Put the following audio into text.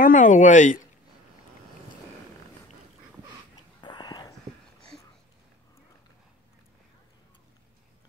Arm out of the way.